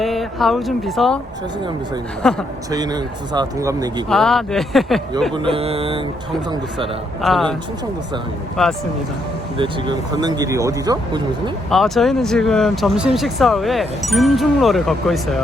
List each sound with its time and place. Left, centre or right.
0.0 s speech: centre
2.2 s speech: centre
2.6 s speech: centre
4.1 s speech: centre
5.3 s speech: centre
7.2 s speech: centre
8.6 s speech: centre
9.6 s speech: centre
11.7 s speech: centre